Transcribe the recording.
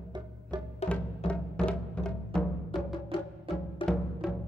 (no speech)